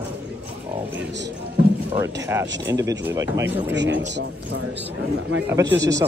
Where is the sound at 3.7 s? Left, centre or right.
Right.